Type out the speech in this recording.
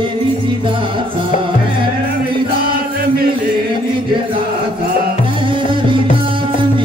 निज दासा। कह रविदास मिले निज दासा। कह रविदास।